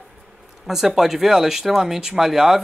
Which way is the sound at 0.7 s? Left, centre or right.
Centre.